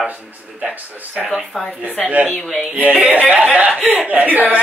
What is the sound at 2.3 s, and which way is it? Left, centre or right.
Music, centre.